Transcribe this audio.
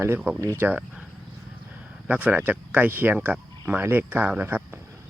ายเลข6นี้จะ ลักษณะจะใกล้เคียงกับหมายเลข9นะครับ